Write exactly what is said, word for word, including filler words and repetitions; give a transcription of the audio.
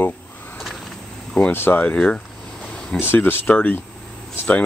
Go inside here. You see the sturdy stainless.